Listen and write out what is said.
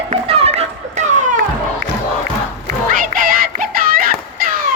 তো রক্ত। এই দিয়েছি তো রক্ত।